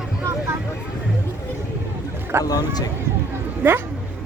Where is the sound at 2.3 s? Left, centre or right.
Right.